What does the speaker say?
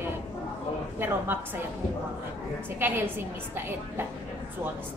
Veronmaksajat muualle, sekä Helsingistä että Suomesta.